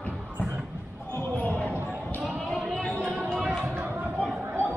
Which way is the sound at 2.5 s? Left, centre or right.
Centre.